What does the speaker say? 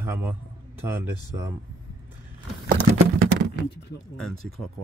Hammer, turn this anti-clockwise.